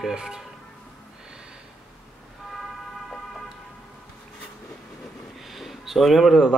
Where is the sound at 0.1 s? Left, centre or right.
Centre.